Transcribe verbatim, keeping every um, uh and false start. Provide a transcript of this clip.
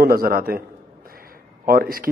नज़र आते हैं। और इसकी।